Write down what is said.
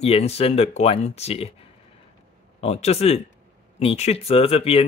延伸的关节哦，就是你去折这边。